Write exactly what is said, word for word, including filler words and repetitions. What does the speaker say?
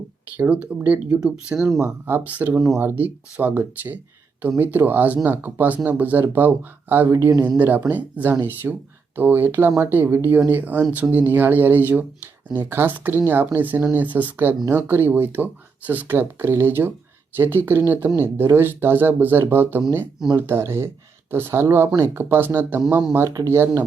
ખેડૂત update YouTube ચેનલમાં આપ સર્વનું હાર્દિક સ્વાગત છે. તો મિત્રો, આજના કપાસના બજાર ભાવ આ વિડીયોની અંદર આપણે જાણીશું, તો એટલા માટે વિડીયોને અંત સુધી નિહાળ્યા રહેજો અને ખાસ કરીને આપણી ચેનલને સબસ્ક્રાઈબ ન કરી હોય તો સબસ્ક્રાઈબ કરી લેજો, જેથી કરીને તમને દરરોજ તાજા બજાર ભાવ તમને મળતા રહે. તો ચાલો આપણે કપાસના તમામ માર્કેટ યાર્ડના.